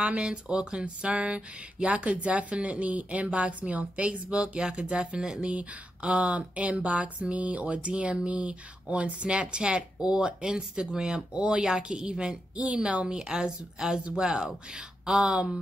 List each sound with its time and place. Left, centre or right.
0.0 s speech: right